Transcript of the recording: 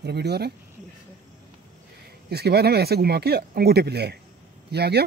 मेरा वीडियो आ रहा है। इसके बाद हम ऐसे घुमा के अंगूठे पे ले आए, ये आ गया।